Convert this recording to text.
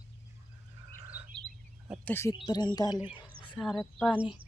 आत्ता इथपर्यंत आले साऱ्यात पाणी.